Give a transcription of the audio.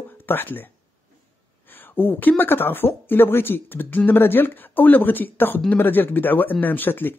طاحت ليه. وكما كتعرفوا الا بغيتي تبدل النمرة ديالك او الا بغيتي تاخذ النمرة ديالك بدعوى انها مشات لك.